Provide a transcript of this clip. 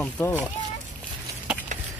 Todo.